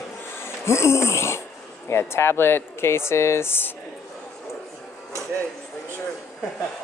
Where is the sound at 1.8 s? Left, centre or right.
Left.